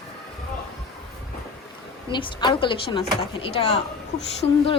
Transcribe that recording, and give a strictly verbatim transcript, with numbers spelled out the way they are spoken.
Next আরো collection আছে, দেখেন এটা খুব সুন্দর।